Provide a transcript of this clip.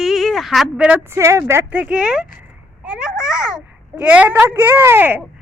হাত বেরোচ্ছে ব্যাগ থেকে। কে এটা কে?